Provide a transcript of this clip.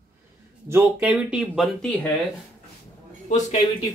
जो कैविटी बनती है उस कैविटी।